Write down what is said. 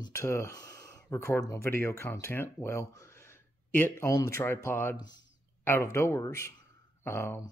To record my video content. Well, it on the tripod out of doors.